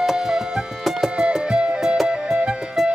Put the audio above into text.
(no speech)